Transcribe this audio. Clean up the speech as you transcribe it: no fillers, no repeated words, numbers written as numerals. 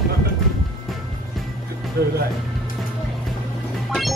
对不对？